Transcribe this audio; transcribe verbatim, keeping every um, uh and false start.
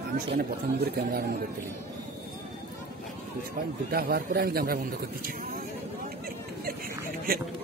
আমি সেখানে প্রথম করে ক্যামেরা আরম্ভ করতে পুষ্পা দুটা হওয়ার পরে আমি ক্যামেরা বন্ধ করে দিচ্ছি।